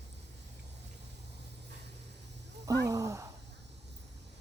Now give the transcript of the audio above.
Oh.